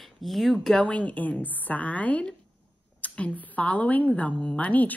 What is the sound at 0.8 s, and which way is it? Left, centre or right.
A woman's voice, left.